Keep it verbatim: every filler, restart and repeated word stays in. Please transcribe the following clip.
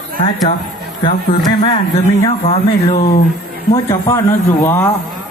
Há cho cho cứ mấy mấy cứ mình nhau có mấy lù mua cho bao nó rủa.